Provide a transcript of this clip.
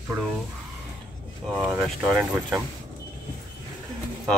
ఇప్పుడు రెస్టారెంట్కి వచ్చాం.